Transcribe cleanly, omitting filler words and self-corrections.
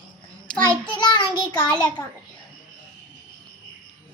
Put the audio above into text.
ഫൈറ്റിലാണെങ്കിൽ കാലാക്കാൻ.